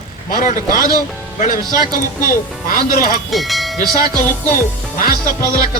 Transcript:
మరొకటి కాదు. వీళ్ళ విశాఖ ఉక్కు ఆంధ్రుల హక్కు, విశాఖ ఉక్కు రాష్ట్ర ప్రజల.